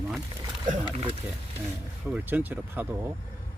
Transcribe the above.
이렇게 흙을 전체로 파도.